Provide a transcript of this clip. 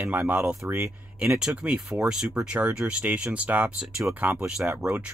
In my Model 3, and it took me 4 supercharger station stops to accomplish that road trip.